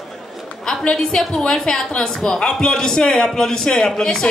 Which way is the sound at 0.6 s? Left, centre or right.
Centre.